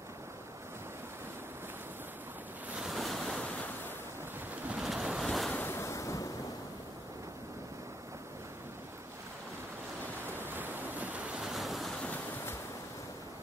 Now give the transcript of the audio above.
(no speech)